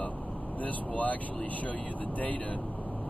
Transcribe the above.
This will actually show you the data.